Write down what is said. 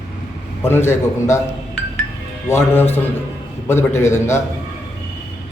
పనులు చేయకోకుండా వార్డు వ్యవస్థను ఇబ్బంది పెట్టే విధంగా.